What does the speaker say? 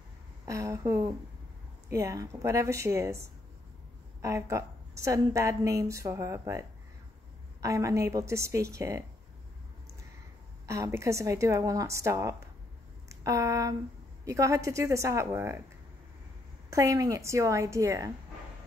Who, yeah, whatever she is. I've got certain bad names for her, but I am unable to speak it because if I do, I will not stop. You got her to do this artwork, claiming it's your idea.